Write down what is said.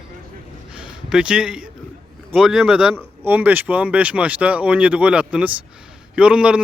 Peki gol yemeden 15 puan 5 maçta 17 gol attınız. Yorumlarınızı